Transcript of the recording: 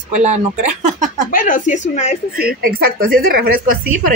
Escuela no creo. Bueno, si es una de estas, sí. Exacto, si es de refresco, sí, pero